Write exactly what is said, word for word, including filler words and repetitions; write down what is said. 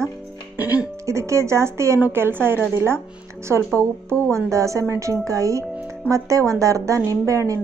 ಇದಕ್ಕೆ ಜಾಸ್ತಿ ಏನು ಕೆಲಸ ಇರೋದಿಲ್ಲ. ಸ್ವಲ್ಪ ಉಪ್ಪು, ಒಂದು ಹಸಿಮೆಣ್ಸಿನ್ಕಾಯಿ ಮತ್ತು ಒಂದು ಅರ್ಧ ನಿಂಬೆಹಣ್ಣಿನ.